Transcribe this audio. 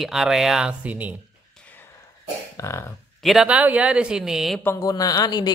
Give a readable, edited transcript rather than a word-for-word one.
area sini. Nah, kita tahu ya di sini penggunaan.